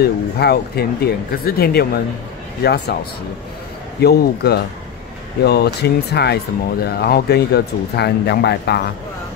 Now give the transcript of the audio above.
5还有甜点，可是甜点我们比较少吃，有5个，有青菜什么的，然后跟一个主餐280。